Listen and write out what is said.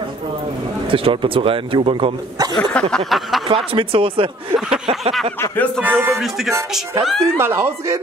Sie stolpert so rein, die U-Bahn kommt. Quatsch mit Soße. Hörst du, oberwichtige. Kannst du ihn mal ausreden?